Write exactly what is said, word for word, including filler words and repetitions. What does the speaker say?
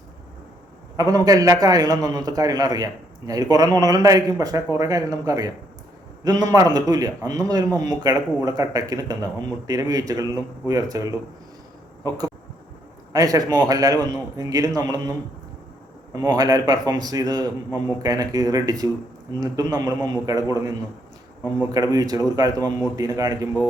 അപ്പോൾ നമുക്ക് എല്ലാ കാര്യങ്ങളും അന്നന്നത്തെ കാര്യങ്ങളും അറിയാം. ഞാൻ കുറേ നുണകളുണ്ടായിരിക്കും, പക്ഷേ കുറേ കാര്യങ്ങൾ നമുക്കറിയാം. ഇതൊന്നും മറന്നിട്ടുമില്ല. അന്ന് മുതൽ മമ്മൂക്കയുടെ കൂടെ കട്ടയ്ക്ക് നിൽക്കുന്ന മമ്മൂട്ടിയുടെ വീഴ്ചകളിലും ഉയർച്ചകളിലും ഒക്കെ. അതിനുശേഷം മോഹൻലാൽ വന്നു. എങ്കിലും നമ്മളൊന്നും മോഹൻലാൽ പെർഫോമൻസ് ചെയ്ത് മമ്മൂക്കേനെ കീറടിച്ചു. എന്നിട്ടും നമ്മൾ മമ്മൂക്കയുടെ കൂടെ നിന്നു. മമ്മൂക്കയുടെ വീഴ്ചകൾ ഒരു കാലത്ത് മമ്മൂട്ടീനെ കാണിക്കുമ്പോൾ.